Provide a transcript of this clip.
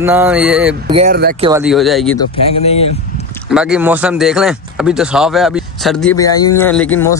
ना ये बगैर ज़ायके वाली हो जाएगी, तो फेंक देंगे। बाकी मौसम देख लें, अभी तो साफ़ है, अभी सर्दी भी आई हुई है, लेकिन मौसम।